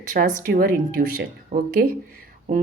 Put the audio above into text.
Trust your intuition, okay?